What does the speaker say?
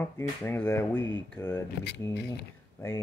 These things that we could be. They